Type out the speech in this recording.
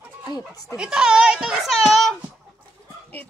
Ay, Ito oh, itong isa oh.